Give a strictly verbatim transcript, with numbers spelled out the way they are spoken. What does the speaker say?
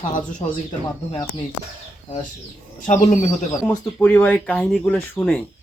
সাহায্য সহযোগিতার মাধ্যমে আপনি আহ, স্বাবলম্বী হতে পারেন। সমস্ত পরিবারের কাহিনীগুলো শুনে।